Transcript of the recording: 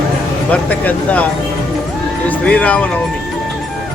ಬರ್ತಕ್ಕಂಥ ಈ ಶ್ರೀರಾಮನವಮಿ.